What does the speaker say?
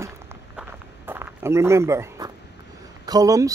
And remember, columns.